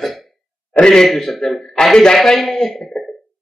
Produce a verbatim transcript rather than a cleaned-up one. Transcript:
Relative सत्य में आगे जाता ही नहीं है।